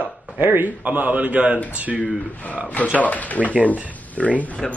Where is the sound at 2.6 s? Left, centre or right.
Left.